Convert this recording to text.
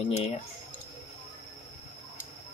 Nhẹ nhẹ.